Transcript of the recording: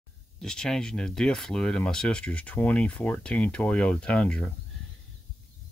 Just changing the diff fluid in my sister's 2014 Toyota Tundra.